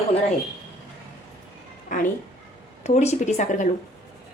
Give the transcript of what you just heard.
होणार आहे. आणि थोडीशी पिठी साखर घालू.